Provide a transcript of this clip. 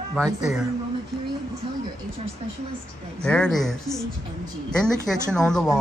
Right there. There it is. In the kitchen on the wall.